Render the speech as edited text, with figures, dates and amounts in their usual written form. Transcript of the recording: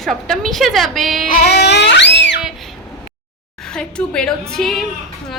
সবটা মিশে যাবে। একটু বেরোচ্ছি।